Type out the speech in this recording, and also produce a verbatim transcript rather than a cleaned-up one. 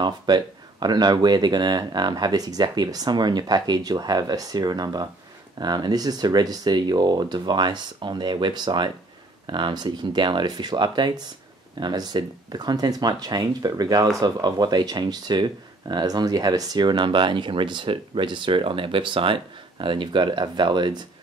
Off, but I don't know where they're gonna um, have this exactly, but somewhere in your package you'll have a serial number. Um, and this is to register your device on their website, um, so you can download official updates. Um, as I said, the contents might change, but regardless of, of what they change to, uh, as long as you have a serial number and you can register, register it on their website, uh, then you've got a valid